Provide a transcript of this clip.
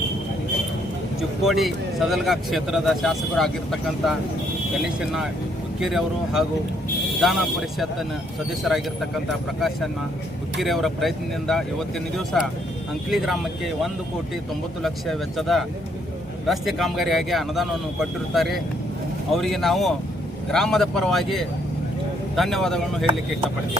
ಚಿಕ್ಕೋಡಿ ಸದಲಗಾ ಕ್ಷೇತ್ರದ ಶಾಸಕರಾಗಿರ್ತಕ್ಕಂಥ ಗಣೇಶಣ್ಣ ಹುಕ್ಕೇರಿ ಅವರು ಹಾಗೂ ವಿಧಾನ ಪರಿಷತ್ತಿನ ಸದಸ್ಯರಾಗಿರ್ತಕ್ಕಂಥ ಪ್ರಕಾಶಣ್ಣ ಹುಕ್ಕೇರಿ ಅವರ ಪ್ರಯತ್ನದಿಂದ ಇವತ್ತಿನ ದಿವಸ ಅಂಕ್ಲಿ ಗ್ರಾಮಕ್ಕೆ 1 ಕೋಟಿ 90 ಲಕ್ಷ ವೆಚ್ಚದ ರಸ್ತೆ ಕಾಮಗಾರಿಯಾಗಿ ಅನುದಾನವನ್ನು ಕೊಟ್ಟಿರುತ್ತಾರೆ. ಅವರಿಗೆ ನಾವು ಗ್ರಾಮದ ಪರವಾಗಿ ಧನ್ಯವಾದಗಳನ್ನು ಹೇಳಲಿಕ್ಕೆ ಇಷ್ಟಪಡ್ತೀವಿ.